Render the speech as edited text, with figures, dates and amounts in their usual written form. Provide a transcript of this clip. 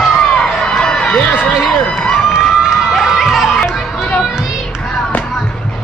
Yes, right here.